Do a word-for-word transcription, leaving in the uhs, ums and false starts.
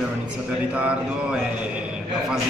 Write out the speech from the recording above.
Abbiamo iniziato in ritardo e la fase